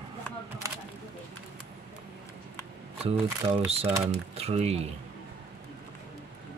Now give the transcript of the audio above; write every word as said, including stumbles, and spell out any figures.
two thousand three.